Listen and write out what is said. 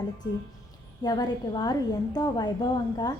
కలిసి ఎవరికి వారు ఎంతో వైభవంగా.